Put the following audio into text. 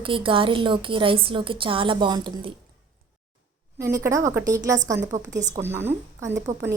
గారెల్లోకి, రైస్లోకి చాలా బాగుంటుంది. నేను ఇక్కడ ఒక టీ గ్లాస్ కందిపప్పు తీసుకుంటున్నాను. కందిపప్పుని